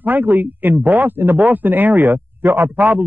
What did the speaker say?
Frankly, in Boston, in the Boston area, there are probably